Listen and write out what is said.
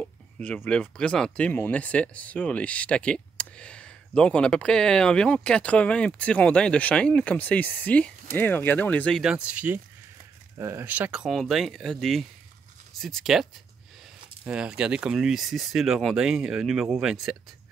Je voulais vous présenter mon essai sur les shiitake. Donc, on a à peu près environ 80 petits rondins de chêne, comme ça ici. Et regardez, on les a identifiés. Chaque rondin a des étiquettes. Regardez comme lui ici, c'est le rondin numéro 27.